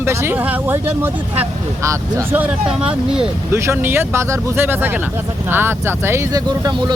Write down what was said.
বেশি? হ্যাঁ, ওইটার মধ্যে থাকবে। আচ্ছা। 200 একটা আমার নিয়ে। 200 নিয়ে বাজার বুঝেই বেচা কেনা। বেচা কেনা। আচ্ছা আচ্ছা, এই যে গরুটা মূলত।